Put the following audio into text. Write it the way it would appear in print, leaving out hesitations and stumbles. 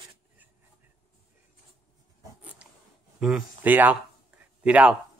Ừ, đi đâu? Đi đâu?